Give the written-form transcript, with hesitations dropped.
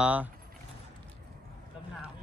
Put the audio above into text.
Tầm nào.